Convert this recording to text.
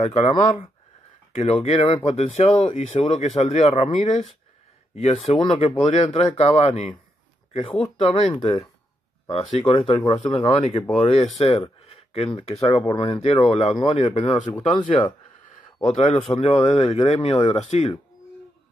Al Calamar, que lo quiere ver potenciado y seguro que saldría Ramírez. Y el segundo que podría entrar es Cavani, que justamente, así con esta información de Cavani, que podría ser que salga por Merentiel o Langoni, dependiendo de la circunstancia, otra vez lo sondeó desde el Gremio de Brasil.